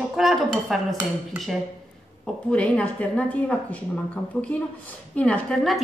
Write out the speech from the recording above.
Cioccolato può farlo semplice, oppure in alternativa, qui ce ne manca un pochino, in alternativa.